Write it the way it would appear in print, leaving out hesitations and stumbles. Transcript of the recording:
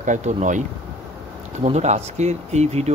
তো নয়। তো বন্ধুরা, আজকের এই ভিডিও।